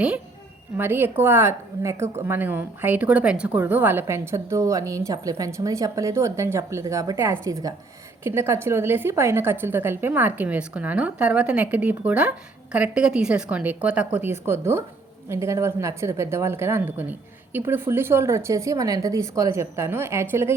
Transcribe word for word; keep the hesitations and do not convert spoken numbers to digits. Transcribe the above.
మరీ ఎక్కువ నెక్ మనం హైట్ కూడా పెంచకూడదు. వాళ్ళు పెంచొద్దు అని ఏం చెప్పలేదు, పెంచమని చెప్పలేదు, వద్దని చెప్పలేదు కాబట్టి యాజ్ టీజ్గా కింద ఖర్చులు వదిలేసి పైన ఖర్చులతో కలిపి మార్కింగ్ వేసుకున్నాను. తర్వాత నెక్ డీప్ కూడా కరెక్ట్గా తీసేసుకోండి, ఎక్కువ తక్కువ తీసుకోవద్దు, ఎందుకంటే వాళ్ళకి నచ్చదు, పెద్దవాళ్ళు కదా అందుకుని. ఇప్పుడు ఫుల్ షోల్డర్ వచ్చేసి మనం ఎంత తీసుకోవాలో చెప్తాను. యాక్చువల్గా.